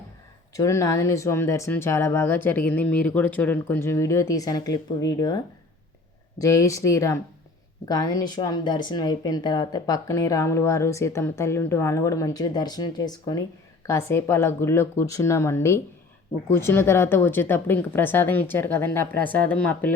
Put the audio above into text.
చూడండి, ఆంజనేయ స్వామి దర్శనం చాలా బాగా జరిగింది. మీరు కూడా చూడండి, కొంచెం వీడియో తీసాను, క్లిప్ వీడియో. జై శ్రీరామ్. ఇంకా ఆంజనేయ స్వామి దర్శనం అయిపోయిన తర్వాత పక్కనే రాముల వారు, సీతమ్మ తల్లి ఉంటే వాళ్ళని కూడా మంచిగా దర్శనం చేసుకొని కాసేపు అలా గుడిలో కూర్చున్నామండి. కూర్చున్న తర్వాత వచ్చేటప్పుడు ఇంక ప్రసాదం ఇచ్చారు కదండి, ఆ ప్రసాదం మా పిల్లలు.